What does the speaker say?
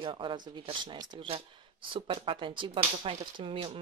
Od razu widoczne jest, także super patencik. Bardzo fajnie to w tym